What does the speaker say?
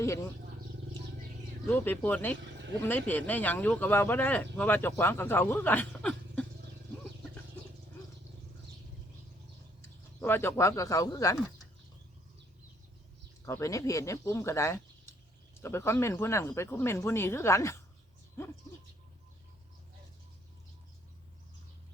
เห็น รู้ไปโพสต์ในกลุ่มในเพจในหยังอยู่ก็ว่าบ่ได้ เพราะว่าเจ้าของกับเขาคือกัน เพราะว่าเจ้าของกับเขาคือกัน เขาไปในเพจในกลุ่มก็ได้ ก็ไปคอมเมนต์ผู้นั้นก็ไปคอมเมนต์ผู้นี้คือกัน